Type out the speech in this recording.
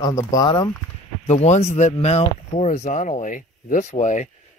On the bottom, the ones that mount horizontally this way,